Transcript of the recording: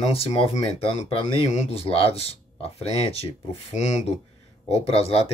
Não se movimentando para nenhum dos lados, para frente, para o fundo ou para as laterais.